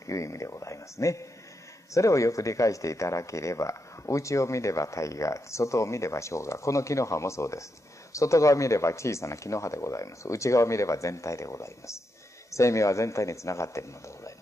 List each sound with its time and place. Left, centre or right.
0.0 s speech: left